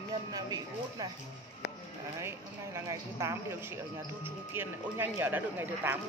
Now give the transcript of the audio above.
Nhân bị gút này. Đấy, hôm nay là ngày thứ 8 điều trị ở nhà thuốc Trung Kiên này. Ôi nhanh nhở, đã được ngày thứ 8.